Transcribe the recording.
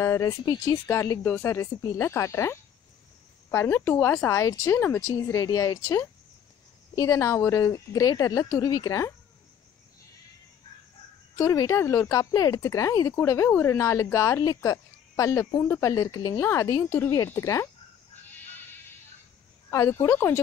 Recipe cheese garlic dosa ரெசிபியில் காட்டுறேன். பாருங்கள், 2 hours ஆயிடுச்சு, நம்ம சீஸ் ரெடி ஆயிடுச்சு. இதை நான் ஒரு கிரேட்டரில் துருவிக்கிறேன். துருவிட்டு அதில் ஒரு கப்பில் எடுத்துக்கிறேன். இது கூடவே ஒரு 4 கார்லிக் பல்லு, பூண்டு பல்லு இருக்கு இல்லைங்களா, அதையும் துருவி எடுத்துக்கிறேன். அது கூட கொஞ்சம்